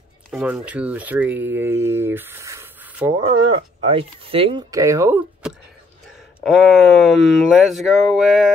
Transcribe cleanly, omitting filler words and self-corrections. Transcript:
1, 2, 3, 4, I think, I hope. Let's go with.